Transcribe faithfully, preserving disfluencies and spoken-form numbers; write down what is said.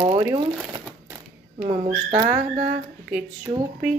Orion, uma mostarda, o ketchup.